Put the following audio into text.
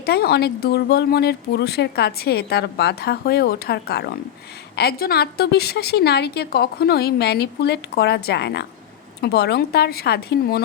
এটাই অনেক দুর্বল মনের পুরুষের কাছে তার বাধা হয়ে ওঠার কারণ। একজন আত্মবিশ্বাসী নারীকে কখনোই ম্যানিপুলেট করা যায় না, বরং তার স্বাধীন।